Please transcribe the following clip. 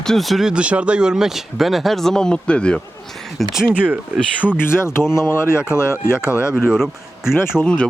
Bütün sürüyü dışarıda görmek beni her zaman mutlu ediyor. Çünkü şu güzel tonlamaları yakalayabiliyorum. Güneş olunca.